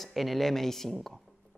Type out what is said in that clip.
en el MI5.